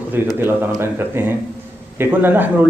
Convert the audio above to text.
खुदरी रज़ियल्लाहु अन्हु बयान करते हैं कि कुन्ना नहमिलु।